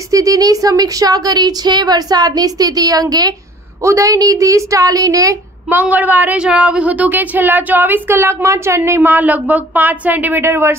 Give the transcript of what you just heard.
સ્થિતિની સમીક્ષા કરી છે. વરસાદની સ્થિતિ અંગે ઉદયનિધિ સ્ટાલિને મંગળવારે જણાવ્યું હતું કે છેલ્લા 24 કલાકમાં ચેન્નઈમાં લગભગ 5 સેન્ટીમીટર.